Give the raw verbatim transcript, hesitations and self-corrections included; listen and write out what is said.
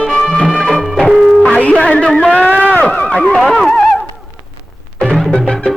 അയ്യോ എന്റെ ഉമ്മ, അയ്യോ.